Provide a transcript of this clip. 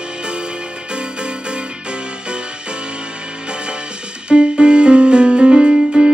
(no speech)